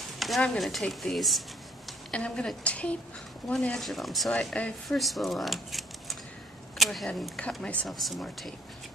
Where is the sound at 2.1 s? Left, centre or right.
Centre.